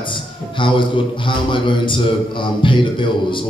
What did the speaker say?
How am I going to pay the bills?